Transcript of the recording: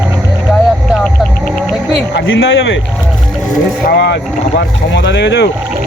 এর গায়ে একটা আত্মা ঢুকে দেবো, দেখবি? আর জিন্দা হয়ে যাবে। এ সাবাস, বাবার ক্ষমতা দেখেছো?